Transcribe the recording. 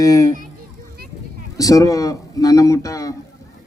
સર્વ નાના મોટા.